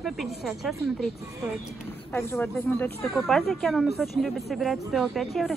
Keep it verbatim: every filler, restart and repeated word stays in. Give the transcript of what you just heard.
Ну, пятьдесят, сейчас она тридцать стоит. Также вот возьму дочь такой пазлики, она у нас очень любит собирать, стоил пять евро.